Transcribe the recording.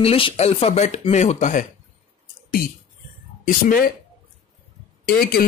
English alphabet में होता है टी। इसमें ए के।